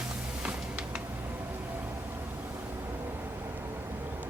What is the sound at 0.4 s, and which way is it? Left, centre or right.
Music, centre.